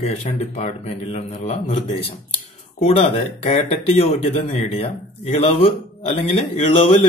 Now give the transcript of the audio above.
ഡിപ്പാർട്ട്മെന്റിൽ നിന്നുള്ള നിർദ്ദേശം. കൂടാതെ കേട്ടറ്റ് യോഗ്യത നേടിയ ഇളവ് അല്ലെങ്കിൽ ഇളവ്.